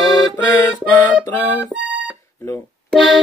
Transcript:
2, 3, 4. Luego.